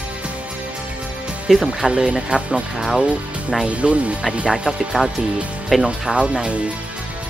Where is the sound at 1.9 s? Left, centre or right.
Right.